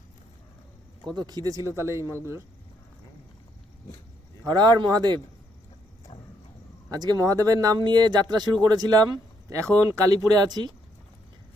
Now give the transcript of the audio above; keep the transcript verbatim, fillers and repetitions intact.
কত খিদে ছিল তাহলে এই মালগুলোর। হর হর মহাদেব। আজকে মহাদেবের নাম নিয়ে যাত্রা শুরু করেছিলাম, এখন কালীপুরে আছি।